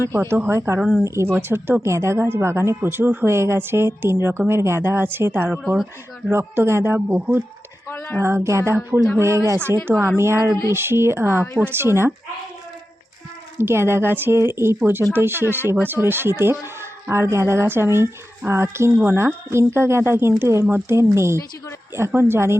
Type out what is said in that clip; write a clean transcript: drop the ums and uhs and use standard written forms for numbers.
কত হয়, কারণ এবছর তো গাঁদা গাছ বাগানে প্রচুর হয়ে গেছে। 3 রকমের গাঁদা আছে, তারপর রক্ত গাঁদা, বহুত গাঁদা ফুল হয়ে গেছে। তো আমি আর বেশি করছি না। গাঁদা গাছের এই পর্যন্তই শেষ এবছরের শীতের। আর গাঁদা গাছ আমি কিনবো না। ইনকা গাঁদা কিন্তু এর মধ্যে নেই এখন, জানি।